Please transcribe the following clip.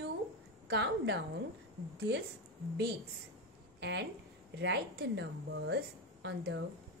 To count down these beads and write the numbers on the